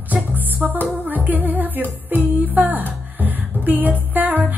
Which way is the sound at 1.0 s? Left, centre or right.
Right.